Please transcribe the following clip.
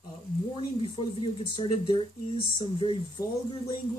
Warning before the video gets started, there is some very vulgar language.